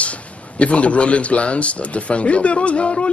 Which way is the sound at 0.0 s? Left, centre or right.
Left.